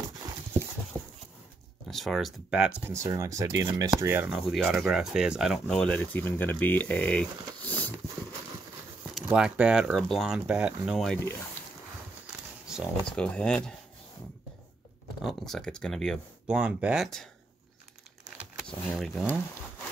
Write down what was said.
As far as the bat's concerned, like I said, being a mystery, I don't know who the autograph is. I don't know that it's even going to be a black bat or a blonde bat. No idea. So let's go ahead. Oh, looks like it's going to be a blonde bat. So here we go.